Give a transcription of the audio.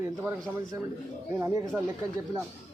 ఎంతవరకు సమంజసమండి? నేను అనేకసార్లు లెక్కని చెప్పిన.